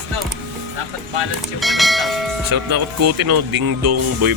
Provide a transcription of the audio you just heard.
Dapat balance yung ano. Sarap na kutkutin, no? Ding dong, boy.